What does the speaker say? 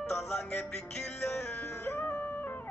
Talang är blir kille.